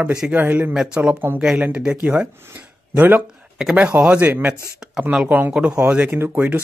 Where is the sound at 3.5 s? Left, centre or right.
Centre.